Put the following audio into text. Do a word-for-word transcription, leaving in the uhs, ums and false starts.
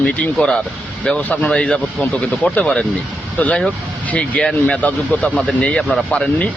Meeting করার ব্যবস্থা আপনারা এই যাবৎ পর্যন্ত কিন্তু করতে পারেননি। তো যাই হোক, সেই জ্ঞান, মেধা, যোগ্যতা আপনাদের নেই, আপনারা পারেননি।